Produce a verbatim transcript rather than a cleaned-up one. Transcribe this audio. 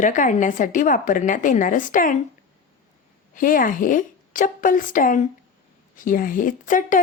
काढण्यासाठी वापरण्यात येणारं स्टँड. हे आहे चप्पल स्टँड. ही आहे चटई.